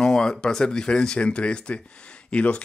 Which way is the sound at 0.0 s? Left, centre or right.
Centre.